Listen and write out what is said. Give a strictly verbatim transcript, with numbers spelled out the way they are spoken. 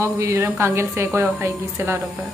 Video ram kangel se ko kai gisela dopa.